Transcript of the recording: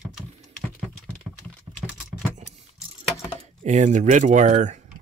And the red wire